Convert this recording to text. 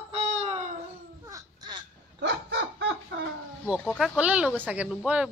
ককাক ক'লে লৈ গৈছাগেনো? বৰ।